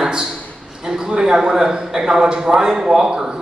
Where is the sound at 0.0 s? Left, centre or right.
Centre.